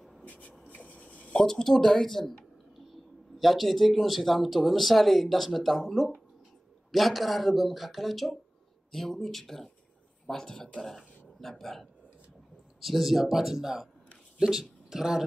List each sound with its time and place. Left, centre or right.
0.2 s rub: left
0.7 s a sound: left
1.4 s speech: centre